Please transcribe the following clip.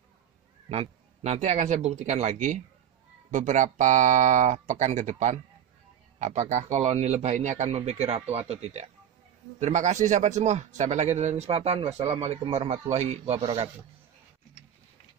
Nanti akan saya buktikan lagi beberapa pekan ke depan apakah koloni lebah ini akan memiliki ratu atau tidak. Terima kasih sahabat semua. Sampai lagi di lain kesempatan. Wassalamualaikum warahmatullahi wabarakatuh.